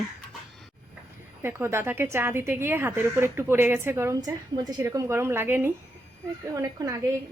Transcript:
দেখো দাদাকে চা দিতে গিয়ে হাতের উপর একটু পড়ে গেছে গরম চা, বলছে সেরকম গরম লাগেনি, অনেকক্ষণ আগেই।